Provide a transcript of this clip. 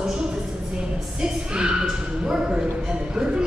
Social distancing of 6 feet between your group and the group in